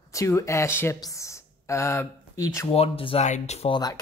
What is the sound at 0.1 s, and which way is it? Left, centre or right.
Speech, left.